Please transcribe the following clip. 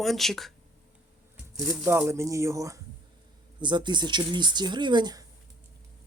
Панчик. Віддали мені його за 1200 гривень.